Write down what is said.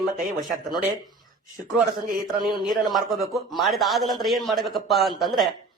ನಿಮ್ಮ ಕೈ ವಶ ಆಗ್ತಾರೆ. ನೋಡಿ, ಶುಕ್ರವಾರ ಸಂಜೆ ಈ ತರ ನೀವು ನೀರನ್ನು ಮಾಡ್ಕೋಬೇಕು. ಮಾಡಿದಾದ ನಂತರ ಏನ್ ಮಾಡ್ಬೇಕಪ್ಪ ಅಂತಂದ್ರೆ,